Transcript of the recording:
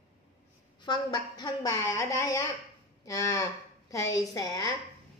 Thân bài ở đây á thì sẽ.